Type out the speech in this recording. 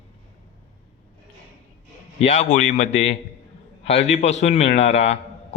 या गोळीमध्ये हळदीपासून मिळणारा.